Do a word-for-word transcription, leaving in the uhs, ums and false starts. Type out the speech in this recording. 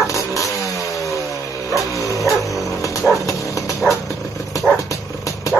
(no speech)